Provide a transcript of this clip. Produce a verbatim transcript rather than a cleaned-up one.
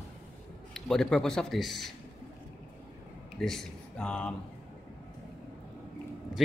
But the purpose of this, this um,